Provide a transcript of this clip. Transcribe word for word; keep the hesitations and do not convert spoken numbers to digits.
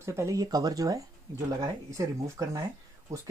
सबसे पहले ये कवर जो है जो लगा है इसे रिमूव करना है। उसके।